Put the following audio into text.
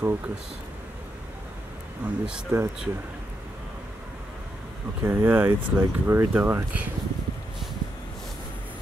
Focus on this statue. Okay, yeah, it's like very dark.